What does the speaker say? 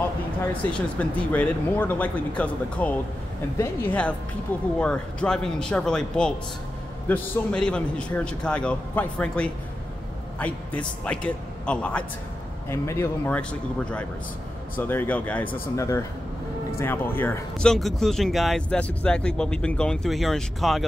The entire station has been derated, more than likely because of the cold. And then you have people who are driving in Chevrolet Bolts. There's so many of them here in Chicago. Quite frankly, I dislike it a lot. And many of them are actually Uber drivers. So there you go, guys. That's another example here. So in conclusion, guys, that's exactly what we've been going through here in Chicago.